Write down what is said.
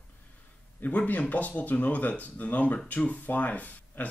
It would be impossible to know that the number 2, 5 as